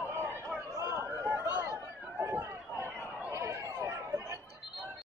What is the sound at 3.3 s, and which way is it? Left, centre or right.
Chatter, right.